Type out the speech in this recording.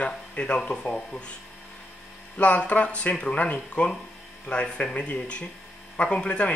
Ed autofocus. L'altra, sempre una Nikon, la FM10, ma completamente